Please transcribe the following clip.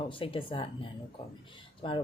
စိတ္တဇနာမ်လို့ခေါ်မယ်။ကျမတို့။